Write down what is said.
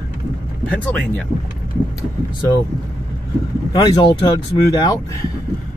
Pennsylvania. So Donnie's all tugged smooth out.